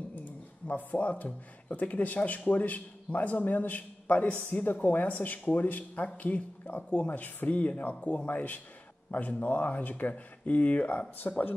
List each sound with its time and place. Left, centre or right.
0.7 s speech: left